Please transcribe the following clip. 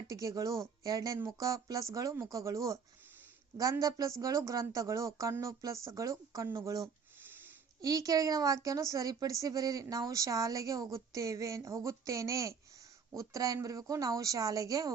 ಕಟ್ಟಿಗೆಗಳು. ಎರಡನೇದು ಮುಖ ಪ್ಲಸ್ಗಳು ಮುಖಗಳು. ಗಂಧ ಪ್ಲಸ್ಗಳು ಗ್ರಂಥಗಳು. ಕಣ್ಣು ಪ್ಲಸ್ಗಳು ಕಣ್ಣುಗಳು. ಈ ಕೆಳಗಿನ ವಾಕ್ಯವನ್ನು ಸರಿಪಡಿಸಿ ಬರೀರಿ. ನಾವು ಶಾಲೆಗೆ ಹೋಗುತ್ತೇನೆ. ಉತ್ತರ ಏನು ಬರಬೇಕು? ನಾವು ಶಾಲೆಗೆ.